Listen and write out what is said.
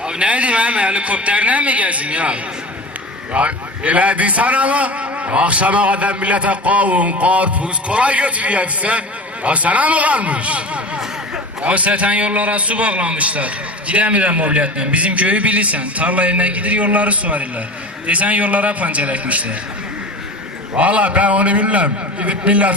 Ya ne diyeyim hem helikopterle mi gezeyim ya? Ya elə deyirsən ama akşama kadar millete kavun, karpuz, kolay götürüyorsun. Ya sana mı kalmış? Ya zaten yollara su bağlamışlar. Gidemirəm mobilyatla. Bizim köyü bilirsen. Tarla yerine gidir yolları suvarırlar. Desen yollara pancar ekmişler. Valla ben onu bilmem. Gidip millet.